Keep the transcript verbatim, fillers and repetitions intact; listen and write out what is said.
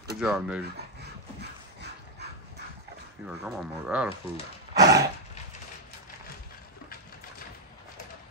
Good job, Navy. He's like, I'm almost out of food.